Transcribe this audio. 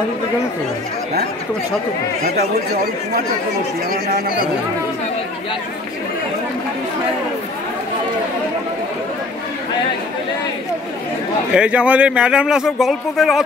হ্যাঁ, তোমার ছাত্র তো? হ্যাঁ, তা বলছি অরূপ কুমার চক্রবর্তী, আমার নামটা। এই যে আমাদের ম্যাডামরা সব গল্পদের।